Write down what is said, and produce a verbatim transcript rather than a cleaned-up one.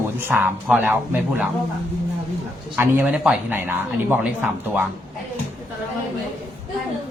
นย์สามพอแล้วไม่พูดแล้ว อันนี้ยังไม่ได้ปล่อยที่ไหนนะ อันนี้บอกเลขสามตัว